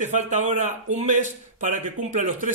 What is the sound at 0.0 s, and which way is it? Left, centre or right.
A man's voice, centre.